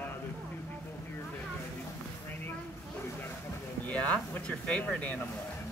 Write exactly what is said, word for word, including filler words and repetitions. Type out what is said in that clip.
Uh, there's two people here that uh, do some training, so we've got a couple of Yeah? What's your favorite animal?